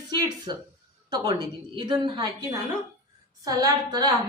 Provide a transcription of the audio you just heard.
Seeds ತಗೊಂಡಿದ್ದೀನಿ. ಇದನ್ನು ಹಾಕಿ ನಾನು ಸಲಾಡ್ ಥರ.